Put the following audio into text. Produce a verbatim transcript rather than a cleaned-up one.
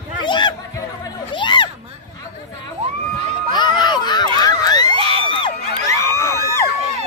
เอาเอาเอาเอา